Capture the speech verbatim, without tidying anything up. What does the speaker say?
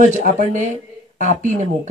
જ આપણને આપીને મોકલે.